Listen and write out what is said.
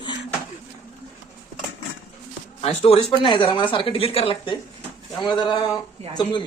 आणि स्टोरेज पण नाही जरा, मला सारखं डिलीट करायला लागते, त्यामुळे जरा समजून.